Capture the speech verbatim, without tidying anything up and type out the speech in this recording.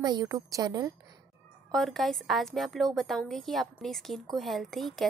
My YouTube channel. और guys आज मैं आप लोगों को बताऊंगी कि आप अपनी स्किन को हेल्थी कैसे।